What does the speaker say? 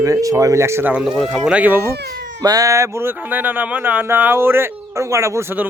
সবাই মিলে একসাথে আনন্দ করে খাবো নাকি বাবু? মা বুড়োকে কান্দায় না, না মা, না না, ওরে ওরকম কান্না বুড়োর সাথে।